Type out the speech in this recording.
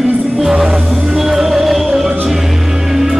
Ночі.